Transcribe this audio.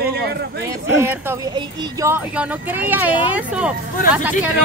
Es cierto, y yo no creía eso. Hasta que lo